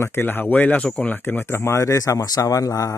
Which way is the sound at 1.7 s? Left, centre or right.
Left.